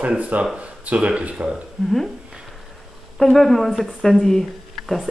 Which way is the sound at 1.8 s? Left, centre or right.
Centre.